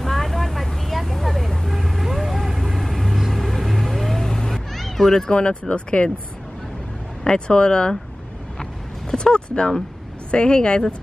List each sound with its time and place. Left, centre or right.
0.0 s vehicle: centre
4.2 s cat: centre
4.5 s children playing: centre
5.3 s speech: left
7.3 s speech: left
8.5 s a sound: left
10.3 s speech: left